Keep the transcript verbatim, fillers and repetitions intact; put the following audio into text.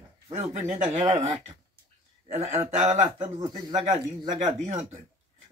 Foi o veneno da jararaca. Ela estava laçando você devagarzinho, devagarzinho, Antônio.